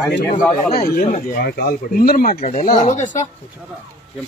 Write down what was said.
ముందర మాట్లాడాలా?